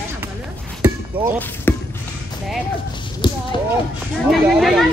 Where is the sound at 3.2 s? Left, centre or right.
Centre.